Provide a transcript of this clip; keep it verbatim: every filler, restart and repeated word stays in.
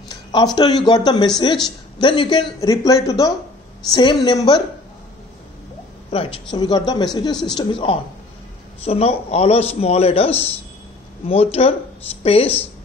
After you got the message, then you can reply to the same number, right? So we got the messages, system is on. So now all our small letters, motor space.